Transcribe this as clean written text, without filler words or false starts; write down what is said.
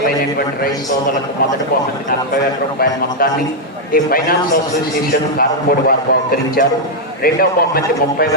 అయినటువంటి రైతు సోదరులకు మొదటి బహుమతి 40,000 రూపాయల మొత్తాన్ని the finance association Karampudi వారు బహుకరించారు. రెండవ బహుమతి 30,000.